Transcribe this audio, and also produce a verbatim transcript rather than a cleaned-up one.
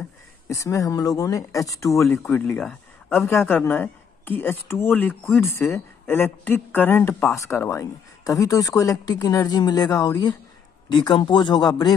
इसमें हम लोगों ने H two O liquid लिया है। अब क्या करना है कि H two O liquid से electric current pass करवाएंगे, तभी तो इसको इलेक्ट्रिक एनर्जी मिलेगा और ये डिकम्पोज होगा, ब्रेक।